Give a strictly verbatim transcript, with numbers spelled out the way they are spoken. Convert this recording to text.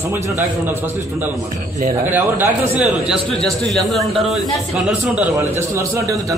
సంబంధించిన డాక్టర్ ఉండాలి, స్పెషలిస్ట్ ఉండాలన్నమాట. అక్కడ ఎవరు డాక్టర్స్ లేరు. జస్ట్ జస్ట్ వీళ్ళందరూ ఉంటారు, నర్సులు ఉంటారు. వాళ్ళు జస్ట్ నర్సులు అంటే.